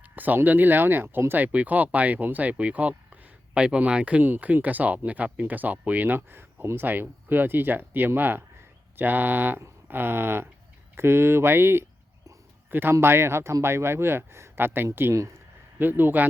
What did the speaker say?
2 เดือนที่แล้วเนี่ยผมใส่ปุ๋ยคอกไป ผมใส่ปุ๋ยคอก ไปประมาณครึ่งครึ่งกระสอบนะครับ เป็นกระสอบปุ๋ยเนาะผมใส่เพื่อที่จะเตรียมว่า จะ คือไว้ คือทำใบอะครับทำใบไว้เพื่อตัดแต่งกิ่ง ฤดูการ